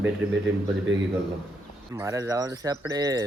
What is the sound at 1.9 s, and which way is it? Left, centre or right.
Speech, centre.